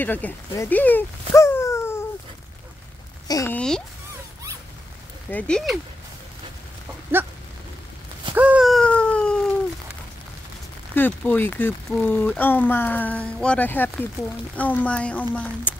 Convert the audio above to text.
이렇게. Ready? Go! 에이? Ready? No. Go! Good boy, good boy. Oh my, what a happy boy. Oh my, oh my.